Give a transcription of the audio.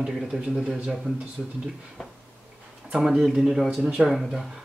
འགྲིག་གི་རེད། དེ་བཞིན་དུ་དེ་ཇ་པན་དེ་ཚོ་དེ་འདྲ་ཚང་མ་འདི་འདྲ་འདྲ་བོ་བྱས་ན་ཤར་ཡོང་གི་འདུག།